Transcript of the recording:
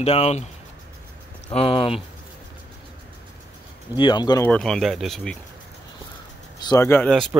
Down. Yeah, I'm gonna work on that this week. So I got that spread.